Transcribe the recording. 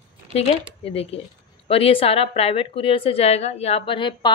ठीक है, ये देखिए, और ये सारा प्राइवेट कुरियर से जाएगा। यहाँ पर है।